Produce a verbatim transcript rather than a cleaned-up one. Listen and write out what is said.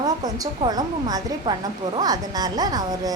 கொஞ்சம் குழம்பு மாதிரி பண்ண போகிறோம். அதனால நான் ஒரு